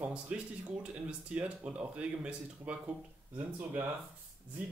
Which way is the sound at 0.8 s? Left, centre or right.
Centre.